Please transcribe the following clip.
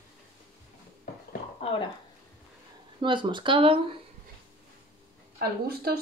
Ahora, nuez moscada, al gusto.